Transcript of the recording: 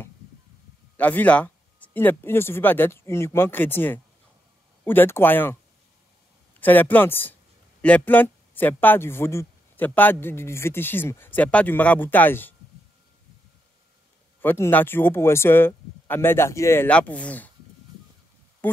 La vie là, il ne suffit pas d'être uniquement chrétien ou d'être croyant. C'est les plantes. Les plantes, c'est pas du vaudou, c'est pas du fétichisme, c'est pas du maraboutage. Votre naturo-professeur Ahmed Akile est là pour vous. Pour